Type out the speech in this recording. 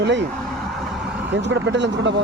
ఎంచుకుంటే పెట్టెలు ఎంచుకుంటా.